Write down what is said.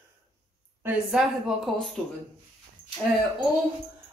Za chyba około 100. U